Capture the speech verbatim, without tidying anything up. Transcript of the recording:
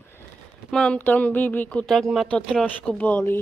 Mám tam bibiku, tak ma to trošku bolí.